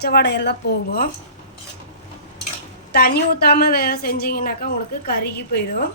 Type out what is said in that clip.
வாடை எல்லாம் போகும். தண்ணி ஊற்றாமல் செஞ்சிங்கனாக்கா உங்களுக்கு கருகி போயிடும்.